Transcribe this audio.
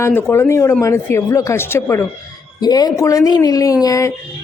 அந்த குழந்தையோட மனசு எவ்வளோ கஷ்டப்படும். என் குழந்தைன்னு இல்லைங்க.